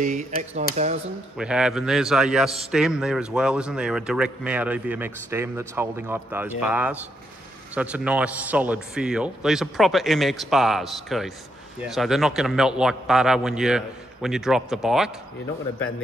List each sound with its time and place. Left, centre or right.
0.0 s speech: right
1.4 s speech: centre